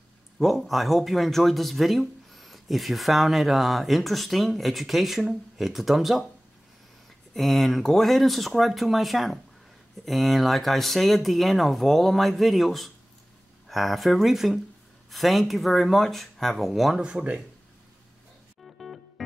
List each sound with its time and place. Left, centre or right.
0.4 s speech: centre
7.3 s speech: centre
17.0 s speech: right
18.6 s music: centre